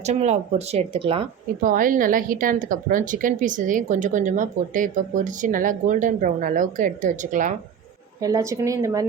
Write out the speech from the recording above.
பச்சை மிளகா பொரித்து எடுத்துக்கலாம். இப்போ ஆயில் நல்லா ஹீட் ஆனதுக்கப்புறம் சிக்கன் பீசஸையும் கொஞ்சம் கொஞ்சமாக போட்டு இப்போ பொரித்து நல்லா கோல்டன் ப்ரௌன் அளவுக்கு எடுத்து வச்சுக்கலாம். எல்லா சிக்கனையும் இந்த மாதிரி.